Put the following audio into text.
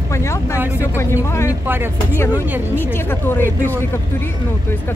Понятно, они все понимают. Не парятся. Не, ну не те, которые пришли как туристы, ну, то есть как